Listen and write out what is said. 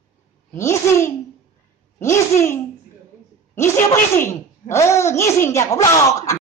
Ngising. Ngising. Ngising apa ngising? Eh, ngising dia goblok.